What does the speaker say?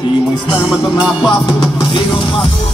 И мы ставим это на паузу. Ревет мотор.